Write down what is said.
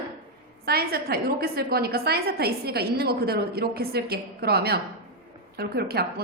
사인 세타 이렇게 쓸 거니까 사인 세타 있으니까 있는 거 그대로 이렇게 쓸게. 그러면 이렇게 이렇게 약분.